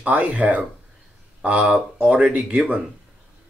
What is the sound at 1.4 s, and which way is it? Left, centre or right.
A man's voice, right.